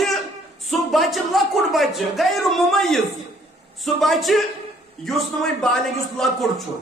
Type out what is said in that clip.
سُہ بچہِ، لۄکُٹ بچہِ، غیر ممیز، سُہ بچہِ یُس نہٕ وۄنۍ بالغ، یُس لۄکُٹ چھُ۔